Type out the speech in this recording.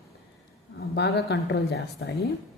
బాగా కంట్రోల్ చేస్తాయి.